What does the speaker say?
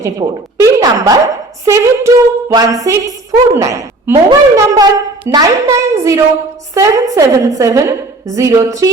Medinipur. Pin number 721649. Mobile number 9907770 3।